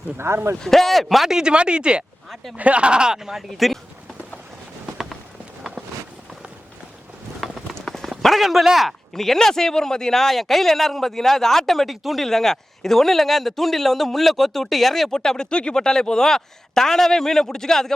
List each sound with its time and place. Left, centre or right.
0.2 s speech: right
0.6 s speech: centre
2.3 s speech: centre
2.6 s speech: right; by 3.8 s centre
7.4 s run: centre
7.8 s a sound: centre
8.2 s speech: centre